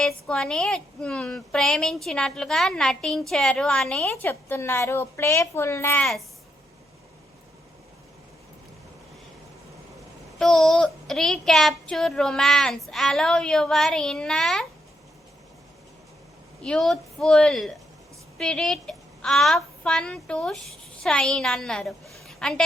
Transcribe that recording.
వేసుకొని ప్రేమించినట్లుగా నటించారు అని చెప్తున్నారు. Playfulness. To recapture romance, allow your inner youthful spirit of fun to shine అన్నారు. అంటే.